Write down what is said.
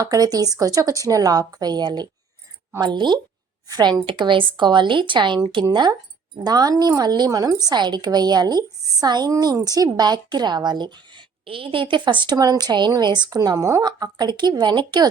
అక్కడే తీసుకొచ్చి ఒక చిన్న లాక్ వేయాలి. మళ్ళీ ఫ్రంట్కి వేసుకోవాలి చైన్ కింద. దాన్ని మళ్ళీ మనం సైడ్కి వేయాలి. సైడ్ నుంచి బ్యాక్కి రావాలి. ఏదైతే ఫస్ట్ మనం చైన్ వేసుకున్నామో అక్కడికి వెనక్కి.